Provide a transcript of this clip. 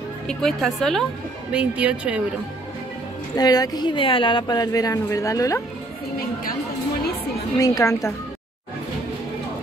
Y cuesta solo 28 euros. La verdad que es ideal ahora para el verano, ¿verdad, Lola? Sí, me encanta, es buenísima. Me encanta.